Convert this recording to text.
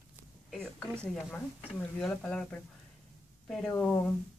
¿Cómo se llama? Se me olvidó la palabra, pero.